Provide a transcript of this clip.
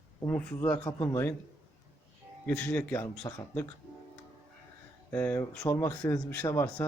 Umutsuzluğa kapılmayın. Geçecek yani bu sakatlık. Sormak istediğiniz bir şey varsa.